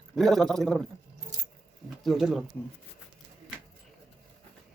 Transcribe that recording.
ఇదిగో చేతులు.